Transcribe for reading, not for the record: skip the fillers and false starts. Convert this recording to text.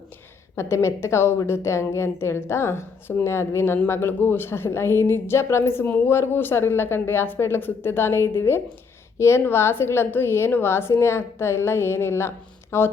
ಮತ್ತು ಮೆತ್ತಗೆ ಹೋಗ್ಬಿಡುತ್ತೆ ಹಂಗೆ ಅಂತ ಹೇಳ್ತಾ ಸುಮ್ಮನೆ ಆದ್ವಿ. ನನ್ನ ಮಗಳಿಗೂ ಹುಷಾರಿಲ್ಲ. ಈ ನಿಜ ಪ್ರಾಮಿಸ್ ಮೂವರೆಗೂ ಹುಷಾರಿಲ್ಲ ಕಣ್ರಿ. ಹಾಸ್ಪಿಟ್ಲಿಗೆ ಸುತ್ತಾನೇ ಇದ್ದೀವಿ, ಏನು ವಾಸಿಗಳಂತೂ ಏನು ವಾಸಿನೇ ಆಗ್ತಾಯಿಲ್ಲ, ಏನಿಲ್ಲ. ಅವತ್ತು.